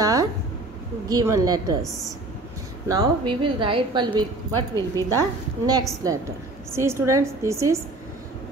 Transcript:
Are given letters. Now we will write what will be the next letter. See students, this is